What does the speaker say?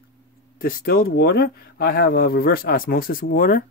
Distilled water. I have a reverse osmosis water.